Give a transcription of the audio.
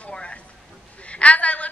For us. As I look